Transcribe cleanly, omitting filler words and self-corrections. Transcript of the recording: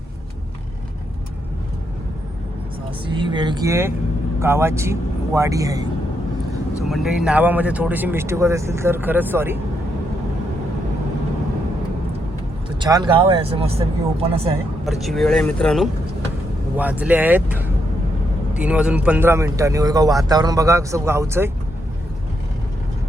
अशी ही वेळगी आहे गावाची वाडी आहे. सो मंडळी, नावामध्ये थोडीशी मिस्टेक होत असेल तर खरंच सॉरी. तो छान गाव आहे असं मस्तपैकी ओपन असं आहे. वरची वेळ आहे मित्रांनो, वाजले आहेत 3 वाजून 15 मिनिटं. आणि बघा वातावरण बघा कसं गावचं आहे.